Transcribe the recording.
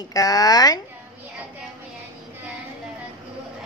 Kan? Kami akan menyanyikan lagu.